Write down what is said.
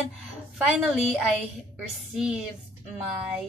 Finally, I received my